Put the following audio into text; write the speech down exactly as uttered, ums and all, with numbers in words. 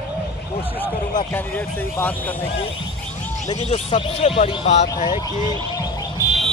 कोशिश करूंगा कैंडिडेट से भी बात करने की, लेकिन जो सबसे बड़ी बात है कि।